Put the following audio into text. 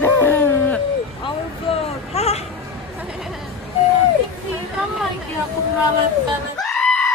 Our vlog. Hilang lagi aku melat.